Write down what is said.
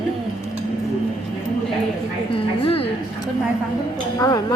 ต้นไม้ฟัง อร่อยมาก